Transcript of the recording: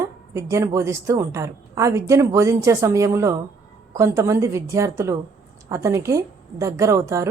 విద్యను బోధిస్తూ ఉంటారు. ఆ విద్యను బోధించే సమయంలో కొంతమంది విద్యార్థులు అతనికి దగ్గరవుతారు.